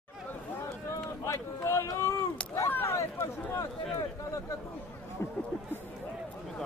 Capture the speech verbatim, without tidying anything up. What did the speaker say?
Hai cu golul! Hai pe jumătate, ca lăcătuș!